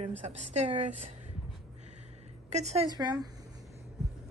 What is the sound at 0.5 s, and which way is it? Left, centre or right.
Speech, right.